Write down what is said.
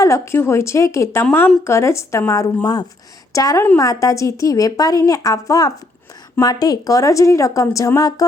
લખ્યું હોય છે કે તમામ કરજ તમારું માફ. ચારણ માતાજીથી વેપારીને આપવા માટે કરજની રકમ જમા.